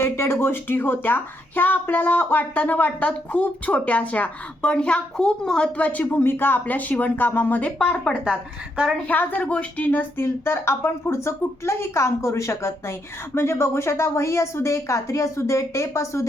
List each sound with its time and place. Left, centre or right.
0.0 s speech: left; by 8.2 s centre
8.2 s a woman's voice: centre
9.0 s speech: left
10.2 s speech: left